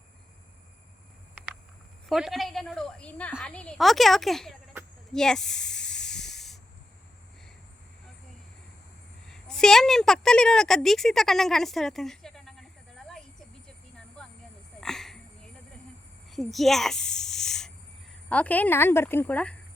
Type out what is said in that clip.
Photo. ಕೆಳಗಡೆ ಇದೆ ನೋಡು ಇನ್ನ ಅಲ್ಲಿ. Okay, S, same ನಿಮ್ಮ ಪಕ್ಕದಲ್ಲಿರೋ ದೀಕ್ಷಿತ ಕಂಡಂಗೆ ಕಾಣಿಸ್ತಾ ಇರತ್ತೆ. ಕಂಡಂಗೆ ಕಾಣಿಸ್ತದಳಲ್ಲ ಈ ಚಬ್ಬಿ ಚಬ್ಬಿ, ನನಗೂ ಹಂಗೆ ಅನ್ನಿಸ್ತಾ ಇದೆ ನಾನು ಹೇಳಿದ್ರೆ. ಎಸ್, ಓಕೆ, ನಾನು ಬರ್ತೀನಿ ಕೂಡ.